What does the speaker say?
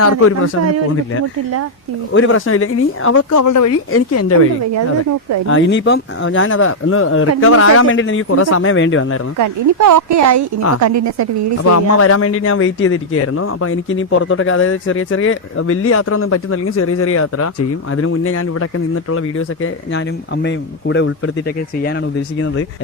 ആർക്കും ഒരു പ്രശ്നത്തിന് പോകുന്നില്ല, ഒരു പ്രശ്നമില്ല. ഇനി അവൾക്ക് അവളുടെ വഴി, എനിക്ക് എന്റെ വഴി. അത് നോക്കുക. ഇനിയിപ്പം ഞാനതാ ഒന്ന് റിക്കവർ ആകാൻ വേണ്ടി എനിക്ക് കുറെ സമയം വേണ്ടി വന്നായിരുന്നു. ഇനിയിപ്പോ ഓക്കെ ആയി, ഇനിയിപ്പോ കണ്ടിന്യൂസ് ആയിട്ട് വീഡിയോ. അപ്പൊ അമ്മ വരാൻ വേണ്ടി ഞാൻ വെയിറ്റ് ചെയ്തിരിക്കുകയായിരുന്നു. അപ്പൊ എനിക്കിനി പുറത്തോട്ടൊക്കെ, അതായത് ചെറിയ ചെറിയ വലിയ യാത്ര ഒന്നും പറ്റുന്നില്ലെങ്കിൽ ചെറിയ ചെറിയ യാത്ര ചെയ്യും. അതിനു മുന്നേ ഞാൻ ഇവിടെയൊക്കെ നിന്നിട്ടുള്ള വീഡിയോസൊക്കെ ഞാനും അമ്മയും കൂടെ ഉൾപ്പെടുത്തിയിട്ടൊക്കെ ചെയ്യാനാണ് ഉദ്ദേശിക്കുന്നത്.